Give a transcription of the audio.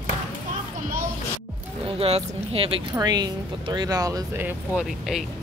We got some heavy cream for $3.48.